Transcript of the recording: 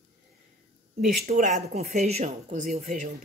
Misturado com feijão. Cozinhei o feijão.